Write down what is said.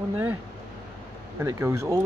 One there, and it goes all